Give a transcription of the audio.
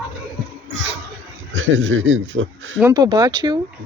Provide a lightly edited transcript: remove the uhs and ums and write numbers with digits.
Він побачив.